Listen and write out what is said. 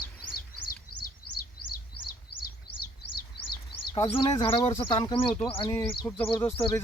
काजूने झाडावरचा ताण कमी होतो आणि खूप जबरदस्त.